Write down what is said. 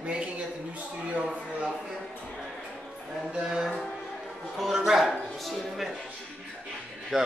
Making at the new studio in Philadelphia. And we'll call it a wrap. We'll see you in a minute. Go.